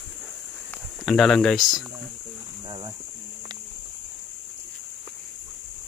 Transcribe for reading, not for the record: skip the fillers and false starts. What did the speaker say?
Andalan guys. Andalan.